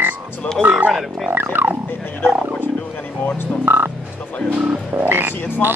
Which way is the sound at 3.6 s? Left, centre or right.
Right.